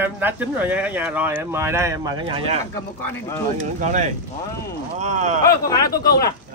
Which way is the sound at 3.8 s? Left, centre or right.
Centre.